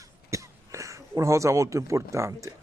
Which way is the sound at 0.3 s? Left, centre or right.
Right.